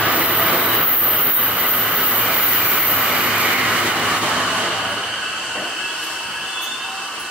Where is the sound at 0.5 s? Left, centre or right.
Right.